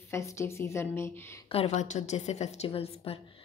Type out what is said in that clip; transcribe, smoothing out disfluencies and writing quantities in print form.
Festive season में, करवा चौथ जैसे फेस्टिवल्स पर।